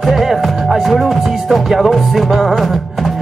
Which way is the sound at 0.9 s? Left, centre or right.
Centre.